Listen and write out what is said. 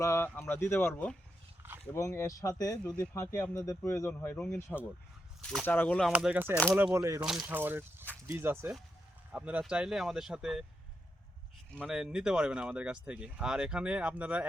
আমরা দিতে পারবো। এবং এর সাথে যদি ফাঁকে আপনাদের প্রয়োজন হয় রঙিন সাগর, এই চারাগুলো আমাদের কাছে অ্যাভেলেবল। এই রঙিন সাগরের বীজ আছে, আপনারা চাইলে আমাদের সাথে মানে নিতে পারবেন আমাদের কাছ থেকে। আর এখানে আপনারা।